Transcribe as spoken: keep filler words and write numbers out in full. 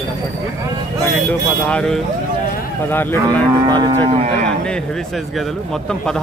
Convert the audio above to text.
పన్నెండు పదహారు పదహారు లీటర్లు అనేవి పాలు ఇచ్చేట్టు ఉంటాయి. అన్ని హెవీ సైజ్ గేదెలు. మొత్తం పదహారు.